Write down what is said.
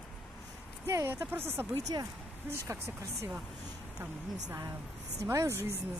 Не, это просто событие. Видишь, как все красиво. Там, не знаю, снимаю жизнь.